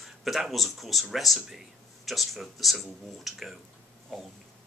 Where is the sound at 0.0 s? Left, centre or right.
Centre.